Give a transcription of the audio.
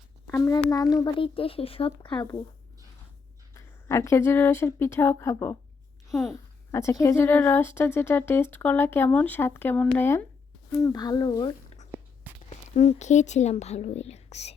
আমরা নানু বাড়িতে এসে সব খাবো। আর খেজুরের রসের পিঠাও খাবো। হ্যাঁ। আচ্ছা, খেজুরের রসটা যেটা টেস্ট করলা কেমন, স্বাদ কেমন রায়ান? ভালো, আমি খেয়েছিলাম, ভালোই লাগছে।